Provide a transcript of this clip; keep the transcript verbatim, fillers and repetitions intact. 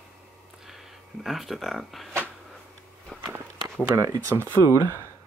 And after that, we're gonna eat some food.